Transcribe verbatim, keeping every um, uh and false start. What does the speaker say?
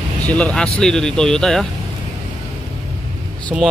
Sealer asli dari Toyota ya. Semua.